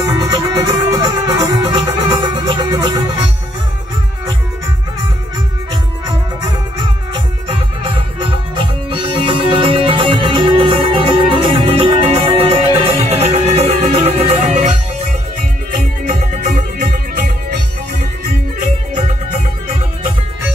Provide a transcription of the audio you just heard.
(no speech)